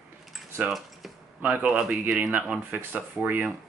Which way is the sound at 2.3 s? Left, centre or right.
Right.